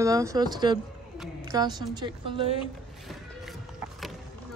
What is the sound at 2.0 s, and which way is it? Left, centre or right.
Speech, centre.